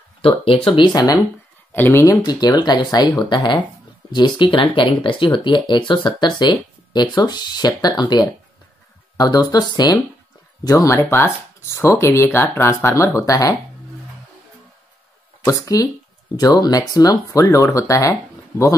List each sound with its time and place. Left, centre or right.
0.7 s speech: left
0.9 s speech: left
1.7 s speech: left
2.0 s speech: left
15.4 s speech: left